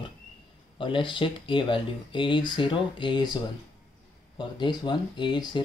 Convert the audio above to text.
Let's check A value. A is 0, A is 1. For this one, A is 0.